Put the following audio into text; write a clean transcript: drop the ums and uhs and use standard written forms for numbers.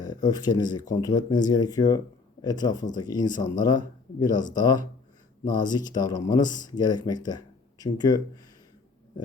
Öfkenizi kontrol etmeniz gerekiyor. Etrafınızdaki insanlara biraz daha nazik davranmanız gerekmekte. Çünkü